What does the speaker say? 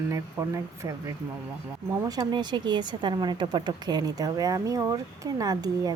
অনেক অনেক ফেভারিট মোমো। মোমো সামনে এসে গিয়েছে, তার মানে টপাটপ খেয়ে নিতে হবে। আমি ওরকে না দিয়ে।